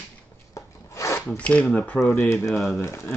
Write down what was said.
I'm saving the Pro Debut, the